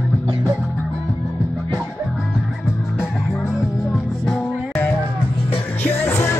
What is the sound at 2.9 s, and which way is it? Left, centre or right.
Music, centre.